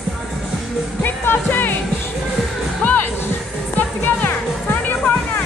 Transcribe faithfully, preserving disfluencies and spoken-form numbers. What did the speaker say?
Kick ball change. Push. Step together. Turn to your partner.